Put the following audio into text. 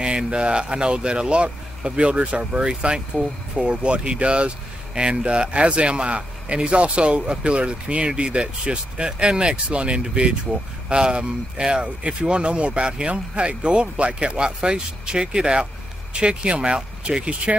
And I know that a lot of builders are very thankful for what he does, and as am I. And he's also a pillar of the community that's just an excellent individual. If you want to know more about him, hey, go over to Black Cat Whiteface, check it out, check him out, check his channel.